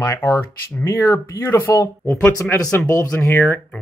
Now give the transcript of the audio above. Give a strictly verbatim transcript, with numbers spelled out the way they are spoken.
My arched mirror, beautiful. We'll put some Edison bulbs in here.